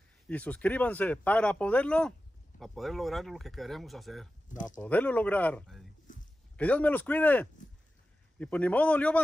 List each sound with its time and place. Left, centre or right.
0.3 s speech: centre
6.1 s a sound: left
6.5 s speech: centre